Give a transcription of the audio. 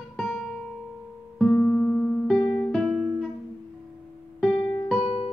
(no speech)